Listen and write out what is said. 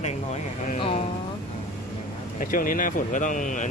แรงน้อยไงครับ อ๋อ แต่ช่วงนี้หน้าฝนก็ต้อง